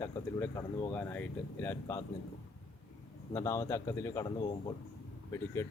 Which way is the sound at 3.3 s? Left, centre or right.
Centre.